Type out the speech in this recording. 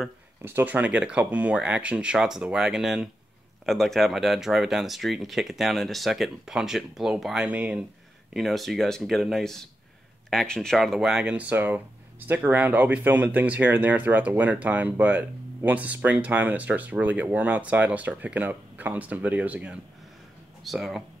I'm still trying to get a couple more action shots of the wagon in. I'd like to have my dad drive it down the street and kick it down in a second and punch it and blow by me, and you know, so you guys can get a nice action shot of the wagon. So stick around. I'll be filming things here and there throughout the winter time, but once the springtime and it starts to really get warm outside, I'll start picking up constant videos again. So.